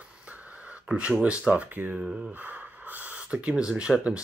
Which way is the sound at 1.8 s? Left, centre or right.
Right.